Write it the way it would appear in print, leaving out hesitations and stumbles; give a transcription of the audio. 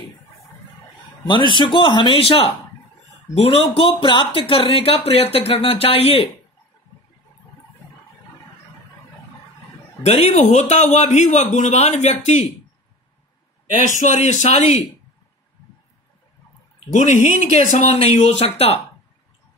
मनुष्य को हमेशा गुणों को प्राप्त करने का प्रयत्न करना चाहिए। गरीब होता हुआ भी वह गुणवान व्यक्ति ऐश्वर्यशाली गुणहीन के समान नहीं हो सकता।